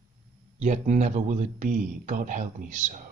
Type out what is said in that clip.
Yet never will it be, God help me so.